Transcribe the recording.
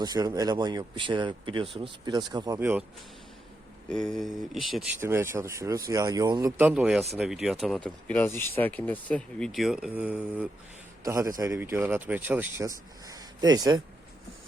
Çalışıyorum. Eleman yok, bir şeyler yok biliyorsunuz. Biraz kafam yoğun. İş yetiştirmeye çalışıyoruz. Ya yoğunluktan dolayı aslında video atamadım. Biraz iş sakinleşse daha detaylı videolar atmaya çalışacağız. Neyse.